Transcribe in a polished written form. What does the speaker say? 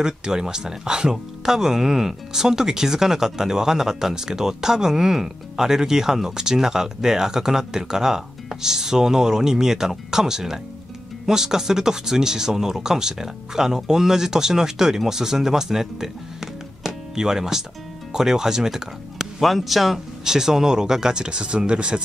るって言われましたね。多分、その時気づかなかったんで分かんなかったんですけど、多分、アレルギー反応、口の中で赤くなってるから、歯槽膿漏に見えたのかもしれない。もしかすると普通に歯槽膿漏かもしれない。同じ年の人よりも進んでますねって言われました。これを始めてから。ワンチャン歯槽膿漏がガチで進んでる説。